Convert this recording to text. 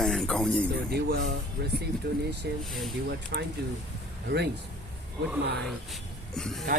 ခေါင်းညိတ် So they will receive donation and they were trying to arrange with my.